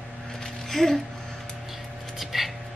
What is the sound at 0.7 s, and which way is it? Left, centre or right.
Speech, centre.